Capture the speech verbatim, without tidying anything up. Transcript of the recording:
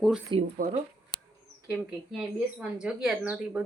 ખુરશી ઉપર હો. કેમ કે ક્યાંય બેસવાની જગ્યા જ નથી. બધું.